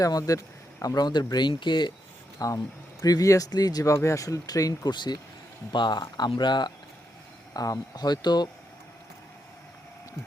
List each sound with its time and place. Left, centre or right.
0.0 s speech: left
0.9 s speech: left
2.4 s speech: left
4.9 s speech: left
7.5 s speech: left